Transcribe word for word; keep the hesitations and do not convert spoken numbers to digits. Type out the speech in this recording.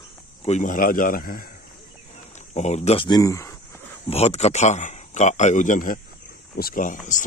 कोई महाराज आ रहे हैं और दस दिन बहुत कथा का आयोजन है उसका।